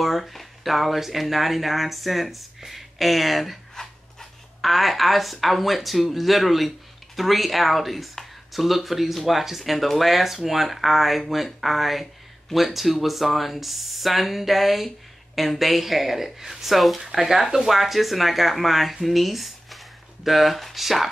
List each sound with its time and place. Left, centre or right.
0.0 s speech: centre